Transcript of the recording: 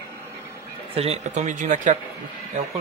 Eu estou medindo aqui é o